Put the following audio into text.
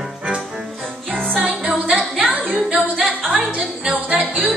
Yes, I know that now you know that I didn't know that you.